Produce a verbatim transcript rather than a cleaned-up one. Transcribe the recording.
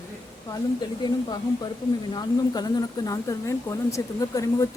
பாலும் தெளிதேனும் பாகும் பருப்பும் இவை நான்கும் கலந்துனக்கு நான் தருவேன். கோலம் செய் துங்கக் கரிமுகத்து.